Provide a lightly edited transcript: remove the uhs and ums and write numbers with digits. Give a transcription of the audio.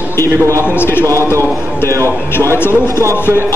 Im Überwachungsgeschwader der Schweizer Luftwaffe.